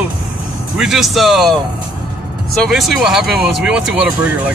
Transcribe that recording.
We just, so basically what happened was we went to Whataburger like